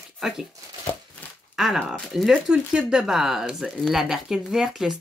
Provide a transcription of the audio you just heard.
OK. Alors, le toolkit de base, la barquette verte, le